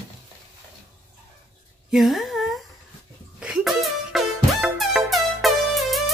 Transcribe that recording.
Yeah.